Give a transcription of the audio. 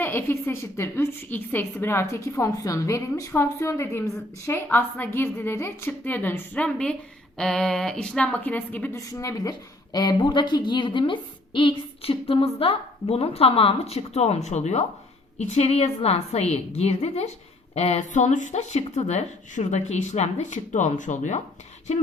Fx eşittir 3 x eksi 1 artı 2 fonksiyonu verilmiş. Fonksiyon dediğimiz şey aslında girdileri çıktıya dönüştüren bir işlem makinesi gibi düşünülebilir. Buradaki girdimiz x, çıktımızda bunun tamamı çıktı olmuş oluyor. İçeri yazılan sayı girdidir. Sonuçta çıktıdır. Şuradaki işlemde çıktı olmuş oluyor. Şimdi